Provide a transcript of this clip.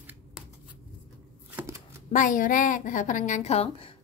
ใบแรกนะคะ พลังงานของ